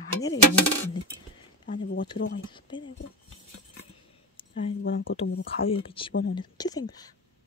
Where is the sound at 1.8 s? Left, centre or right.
Left.